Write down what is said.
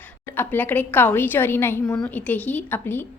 आपल्याकडे कावळी ज्वारी नाही म्हणून इथे ही आपली.